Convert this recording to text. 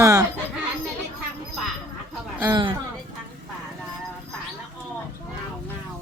อ ทหารได้ทางป่าเขาว่า เออ ได้ทางป่าละ ป่าละออกเงาเงา